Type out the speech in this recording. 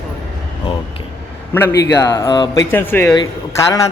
Okay madam, ಈಗ by chance ಕಾರಣ.